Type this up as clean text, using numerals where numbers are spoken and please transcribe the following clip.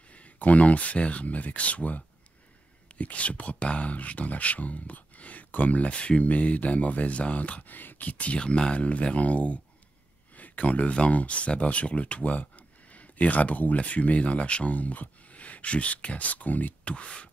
qu'on enferme avec soi et qui se propage dans la chambre, comme la fumée d'un mauvais âtre qui tire mal vers en haut, quand le vent s'abat sur le toit et rabroue la fumée dans la chambre jusqu'à ce qu'on étouffe.